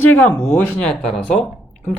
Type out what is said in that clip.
문제가 무엇이냐에 따라서 그럼.